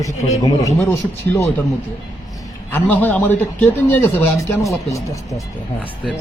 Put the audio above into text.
ঘুমের ওষুধ ছিল ওইটার মধ্যে। আর না হয় আমার এটা কেটে নিয়ে গেছে ভাই, আমি কেন আলাপ পেলাম? আস্তে আস্তে, হ্যাঁ। আস্তে।